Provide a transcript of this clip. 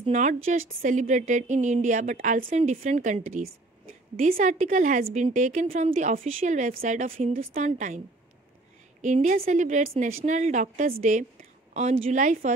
Not just celebrated in India but also in different countries. This article has been taken from the official website of Hindustan Times. India celebrates National Doctors' Day on July 1st.